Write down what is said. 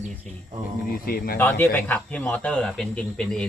DC DC มา ตอนที่ไปขับที่มอเตอร์อะเป็นจริงเป็น